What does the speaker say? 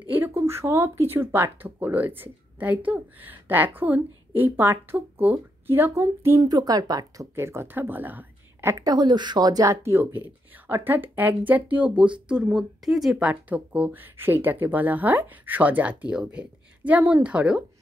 এরকম সব কিছুর পার্থক্য রয়েছে, তাই তো? তা এখন এই পার্থক্য কীরকম? তিন প্রকার পার্থক্যের কথা বলা হয়। একটা হলো স্বজাতীয় ভেদ, অর্থাৎ এক জাতীয় বস্তুর মধ্যে যে পার্থক্য সেইটাকে বলা হয় স্বজাতীয় ভেদ। যেমন ধরো,